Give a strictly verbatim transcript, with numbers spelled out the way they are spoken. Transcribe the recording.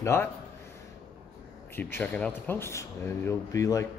Not, keep checking out the posts and you'll be like